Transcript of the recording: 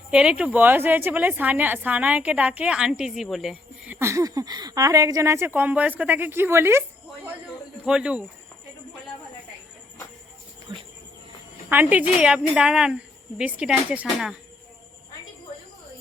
এর একটু বয়স হয়েছে বলে সানায়াকে ডাকে আন্টিজি বলে। আর একজন আছে কম বয়স্ক, তাকে কি বলিস? ভোলু। আন্টিজি আপনি দাঁড়ান, বিস্কিট আনছে সানা।